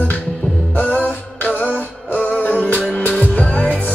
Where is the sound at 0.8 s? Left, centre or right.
Left.